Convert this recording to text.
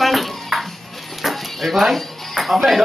Funny. Are you playing? I'm playing.